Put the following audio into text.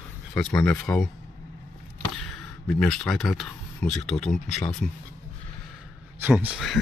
Falls meine Frau mit mir Streit hat, muss ich dort unten schlafen. Sonst.